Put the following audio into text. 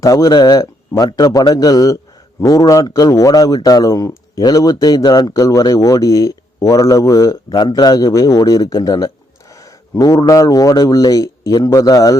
தவிர மற்ற படங்கள் 100 நாட்கள் ஓடாவிட்டாலும் 75 நாட்கள் வரை ஓடி ஓரளவு நன்றாகவே ஓடியிருக்கின்றன. 100 நாள் ஓடவில்லை என்பதால்.